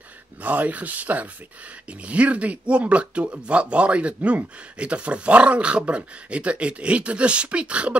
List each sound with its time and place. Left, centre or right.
0.4 s speech: right